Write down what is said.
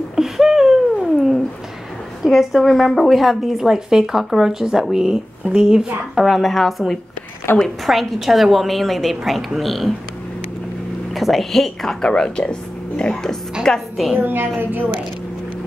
Do you guys still remember we have these like fake cockroaches that we leave around the house, and we prank each other? Well, mainly they prank me because I hate cockroaches. They're disgusting. You never do it.